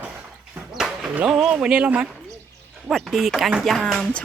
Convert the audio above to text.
ฮัลโหลวันนี้เรามา หวัดดีกันยาม